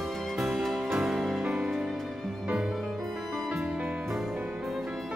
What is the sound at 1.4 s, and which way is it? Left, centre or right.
Music, centre.